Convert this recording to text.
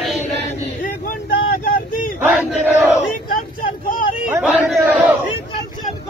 هي غنڊا گردي بند ڪيو. هي ڪرپشن خوري بند ڪيو. هي ڪرپشن.